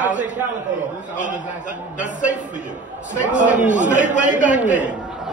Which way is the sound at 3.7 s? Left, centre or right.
Right.